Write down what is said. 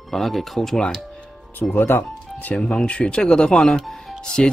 把它给抠出来，组合到前方去。这个的话呢，斜。